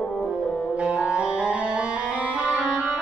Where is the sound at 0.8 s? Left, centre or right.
Centre.